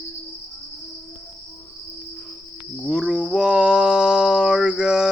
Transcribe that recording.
குருவாழ்க.